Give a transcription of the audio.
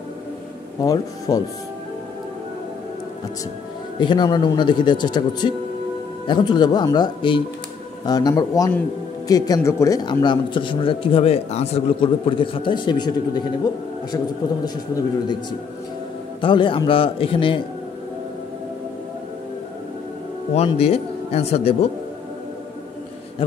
Or false. আচ্ছা, এখানে আমরা নমুনা দেখিয়ে দেওয়ার চেষ্টা করছি। এখন চলে যাব আমরা এই নাম্বার ওয়ানকে কেন্দ্র করে আমরা আমাদের ছোটো সময়টা কীভাবে আনসারগুলো করবে পরীক্ষার খাতায়, সেই বিষয়টি একটু দেখে নেব। আশা করছি প্রথমত শেষ পর্যন্ত ভিডিওটি দেখছি। তাহলে আমরা এখানে ওয়ান দিয়ে অ্যান্সার দেব।